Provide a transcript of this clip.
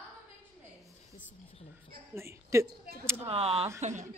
Dit is toch niet te geloven. Nee, dit. Ah.